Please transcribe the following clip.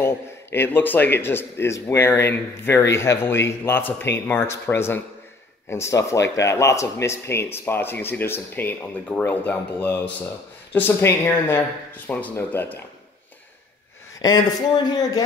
It looks like it just is wearing very heavily. Lots of paint marks present and stuff like that. Lots of mispaint spots. You can see there's some paint on the grill down below. So just some paint here and there. Just wanted to note that down. And the floor in here, again,